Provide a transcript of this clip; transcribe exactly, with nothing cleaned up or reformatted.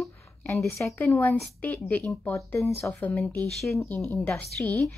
And the second one, state the importance of fermentation in industry.